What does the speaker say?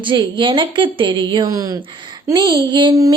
எனக்கு தெரியும். நீ என்